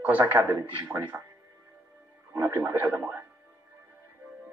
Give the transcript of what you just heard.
Cosa accadde 25 anni fa? Una primavera d'amore.